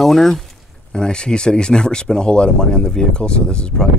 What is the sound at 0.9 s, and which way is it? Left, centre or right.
Speech, left.